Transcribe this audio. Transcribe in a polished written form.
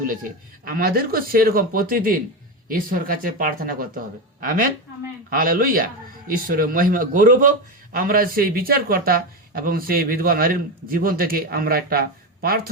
তুলেছে। আমাদেরকেও সেরকম প্রতিদিন ঈশ্বর কাছে প্রার্থনা করতে হবে। Amen, hallelujah. ঈশ্বরের মহিমা গৌরব হোক। আমরা সেই বিচারকর্তা এবং সেই বিধবা নারীর জীবন থেকে আমরা একটা প্রার্থনা।